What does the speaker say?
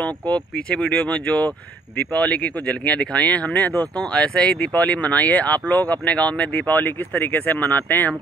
लोगों को पीछे वीडियो में जो दीपावली की कुछ झलकियाँ दिखाई हैं हमने दोस्तों, ऐसे ही दीपावली मनाई है। आप लोग अपने गांव में दीपावली किस तरीके से मनाते हैं, हम।